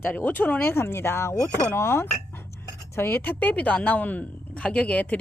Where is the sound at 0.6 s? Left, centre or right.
Left.